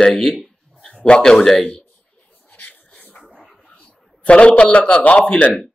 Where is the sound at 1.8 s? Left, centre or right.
Left.